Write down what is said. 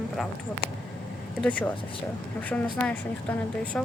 Правду. От. І до чого це все? Якщо не знаю, що ніхто не дійшов.